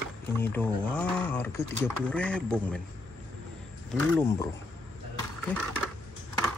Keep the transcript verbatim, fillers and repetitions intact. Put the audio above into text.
Ini doang harga tiga puluh ribu men. Belum bro. Oke.